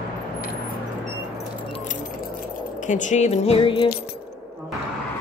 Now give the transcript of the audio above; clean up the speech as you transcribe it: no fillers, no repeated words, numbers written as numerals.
Can she even hear you?